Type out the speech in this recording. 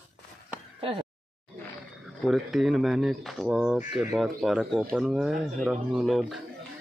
पूरे 3 महीने के बाद पार्क ओपन हुआ है और हम लोग।